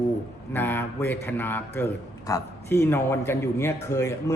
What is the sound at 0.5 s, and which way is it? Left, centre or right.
A man's voice, centre.